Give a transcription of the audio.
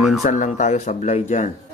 Minsan lang tayo sablay dyan.